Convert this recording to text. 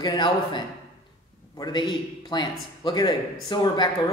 Look at an elephant. What do they eat? Plants. Look at a silverback gorilla.